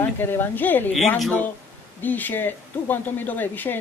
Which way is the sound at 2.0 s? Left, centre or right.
Left.